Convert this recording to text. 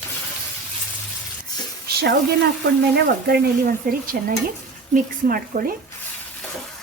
ಶಾವಿಗೆನ ಹಾಕ್ಕೊಂಡ್ಮೇಲೆ ಒಗ್ಗರಣೆಯಲ್ಲಿ ಒಂದ್ಸರಿ ಚೆನ್ನಾಗಿ ಮಿಕ್ಸ್ ಮಾಡ್ಕೊಳ್ಳಿ.